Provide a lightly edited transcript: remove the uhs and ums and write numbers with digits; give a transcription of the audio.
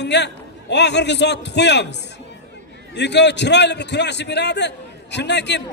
Oxirgi zotni qo'yamiz. Ikkovi chiroyli bir kurashib beradi. Shundan keyin.